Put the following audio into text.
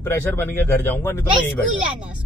Pressure बन गया घर जाऊंगा, नहीं तो मैं यहीं बैठा।